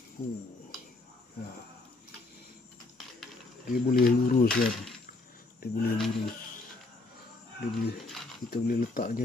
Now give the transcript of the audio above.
Dia boleh lurus kan. Dia boleh lurus. Kita boleh letaknya.